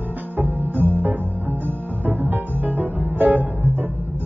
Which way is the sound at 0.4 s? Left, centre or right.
Right.